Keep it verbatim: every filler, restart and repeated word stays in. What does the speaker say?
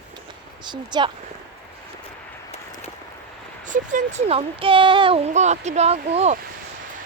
진짜 십 센티미터 넘게 온 것 같기도 하고.